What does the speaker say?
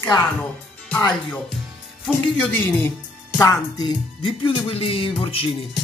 Cano, aglio, funghi chiodini, tanti, di più di quelli porcini.